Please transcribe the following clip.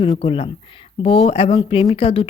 শুরু করলাম। বউ এবং প্রেমিকা দুটো।